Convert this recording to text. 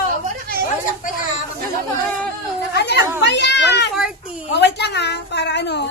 Ano ba yan? 140. Oh, wait lang ah, para ano.